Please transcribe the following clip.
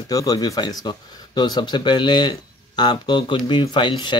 हो कोई भी फाइल्स को। तो सबसे पहले आपको कुछ भी फाइल शेयर।